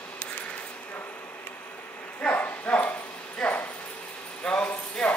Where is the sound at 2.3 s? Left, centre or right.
Left.